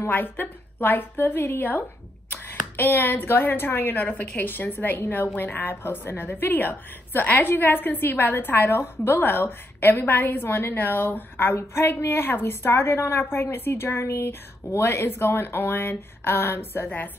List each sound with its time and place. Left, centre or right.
0.0 s a woman's voice: left